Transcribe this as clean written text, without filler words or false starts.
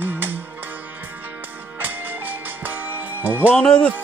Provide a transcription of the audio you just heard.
One of the